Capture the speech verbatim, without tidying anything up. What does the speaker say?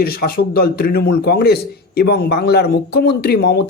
শাসক দল তৃণমূল কংগ্রেস এবং বাংলার মুখ্যমন্ত্রী মমতা।